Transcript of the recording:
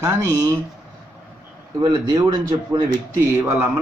కానీ ఇవాళ దేవుడు అని చెప్పుకునే వ్యక్తి వాళ్ళ అమ్మ.